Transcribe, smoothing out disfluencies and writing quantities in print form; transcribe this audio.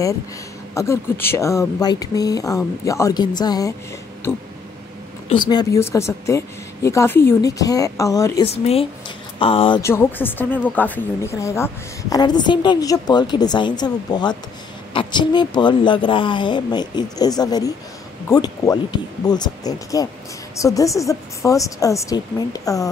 अगर कुछ वाइट में या ऑर्गेन्जा है तो उसमें आप यूज़ कर सकते हैं। ये काफ़ी यूनिक है और इसमें जो हुक सिस्टम है वो काफ़ी यूनिक रहेगा। And at the same time जो पर्ल की डिज़ाइन है वो बहुत एक्चुअल में पर्ल लग रहा है। It is a very good quality बोल सकते हैं, ठीक है। So this is the first statement.